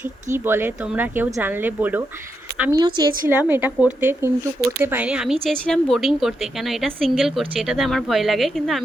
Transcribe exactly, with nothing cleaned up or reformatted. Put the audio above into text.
ঠিক কী বলে তোমরা কেউ জানলে বলো। আমিও চেয়েছিলাম এটা করতে, কিন্তু করতে পারিনি। আমি চেয়েছিলাম বোর্ডিং করতে, কেন এটা সিঙ্গেল করছে, এটাতে আমার ভয় লাগে, কিন্তু আমি।